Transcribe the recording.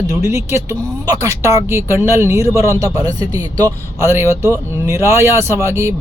ದುಡಿಲಿಕ್ಕೆ ತುಂಬ ಕಷ್ಟ ಆಗಿ ಕಣ್ಣಲ್ಲಿ ನೀರು ಬರುವಂಥ ಪರಿಸ್ಥಿತಿ ಇತ್ತು. ಆದರೆ ಇವತ್ತು ನಿರಾಯಾಸವಾಗಿ.